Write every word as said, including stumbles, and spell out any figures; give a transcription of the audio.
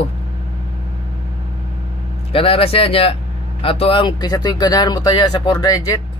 Kana ra siya niya ato ang kaysa to'y ganahan mo taya sa four digit.